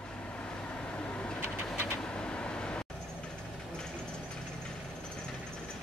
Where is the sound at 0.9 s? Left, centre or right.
Left.